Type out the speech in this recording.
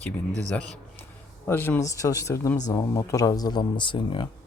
2000 dizel. Aracımızı çalıştırdığımız zaman motor arıza lambası yanıyor.